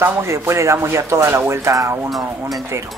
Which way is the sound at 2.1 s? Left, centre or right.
Centre.